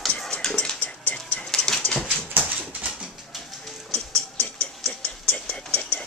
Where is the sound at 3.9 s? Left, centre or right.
Left.